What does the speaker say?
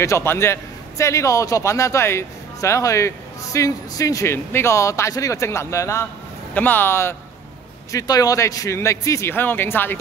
嘅作品啫。即係呢個作品咧，都係想去宣傳呢個帶出呢個正能量啦。咁啊，絕對我哋全力支持香港警察，亦。